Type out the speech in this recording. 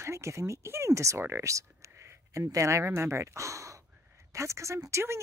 Kind of giving me eating disorders. And then I remembered, oh, that's because I'm doing